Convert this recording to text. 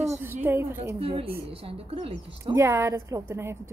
stevig in zit. Curly zijn de krulletjes, toch? Ja, dat klopt. En hij heeft natuurlijk.